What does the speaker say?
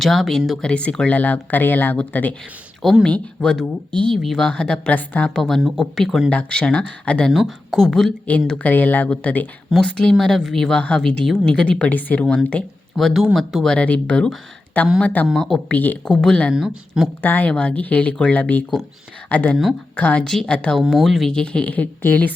ಇಜಾಬ್ ಎಂದು ಕರೆಯಲಾಗುತ್ತದೆ. ಒಮ್ಮೆ ವಧುವು ಈ ವಿವಾಹದ ಪ್ರಸ್ತಾಪವನ್ನು ಒಪ್ಪಿಕೊಂಡಾಕ್ಷಣ ಅದನ್ನು ಕುಬುಲ್ ಎಂದು ಕರೆಯಲಾಗುತ್ತದೆ. ಮುಸ್ಲಿಮರ ವಿವಾಹ ವಿಧಿಯು ನಿಗದಿಪಡಿಸಿರುವಂತೆ ವಧು ಮತ್ತು ವರರಿಬ್ಬರೂ ತಮ್ಮ ತಮ್ಮ ಒಪ್ಪಿಗೆ ಕುಬುಲನ್ನು ಮುಕ್ತಾಯವಾಗಿ ಹೇಳಿಕೊಳ್ಳಬೇಕು. ಅದನ್ನು ಖಾಜಿ ಅಥವಾ ಮೌಲ್ವಿಗೆ ಕೇಳಿಸುವಂತೆ.